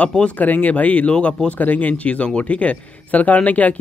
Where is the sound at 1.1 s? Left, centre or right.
Centre.